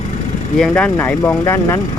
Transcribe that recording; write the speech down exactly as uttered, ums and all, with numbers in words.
เอียงด้านไหนมองด้านนั้น